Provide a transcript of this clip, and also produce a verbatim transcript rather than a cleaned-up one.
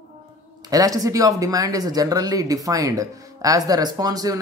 Elasticity of demand is generally defined as the responsiveness.